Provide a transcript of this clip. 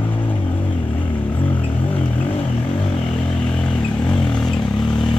(no speech)